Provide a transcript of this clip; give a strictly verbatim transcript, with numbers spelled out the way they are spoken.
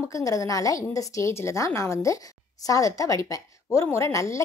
நோம்புக்குங்கிறதுனால இந்த ஸ்டேஜில் தான் நான் வந்து சாதத்தை வடிப்பேன். ஒரு முறை நல்ல.